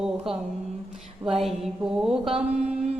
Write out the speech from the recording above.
வைபோகம்.